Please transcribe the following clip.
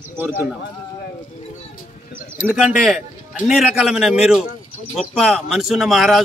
కోరుతున్నాం. ఎందుకంటే అన్ని రకాలమైన మీరు గొప్ప మనసున్న మహారాజు.